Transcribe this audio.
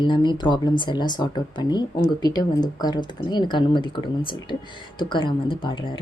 எல்லாமே ப்ராப்ளம்ஸ் எல்லாம் sort out பண்ணி உங்ககிட்ட வந்து உட்கார்றதுக்குன்னு எனக்கு அனுமதி கொடுங்கன்னு சொல்லிட்டு துக்காராம் வந்து பாடுறாரு.